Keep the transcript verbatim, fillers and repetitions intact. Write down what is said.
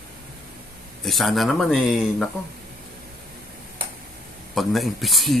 Eh sana naman eh, nako. Pag na-impeach si